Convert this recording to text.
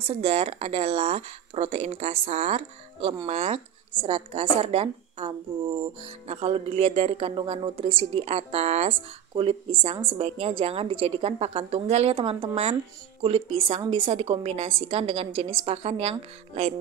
Segar adalah protein kasar, lemak, serat kasar, dan abu. Nah, kalau dilihat dari kandungan nutrisi di atas, kulit pisang sebaiknya jangan dijadikan pakan tunggal ya teman-teman. Kulit pisang bisa dikombinasikan dengan jenis pakan yang lainnya.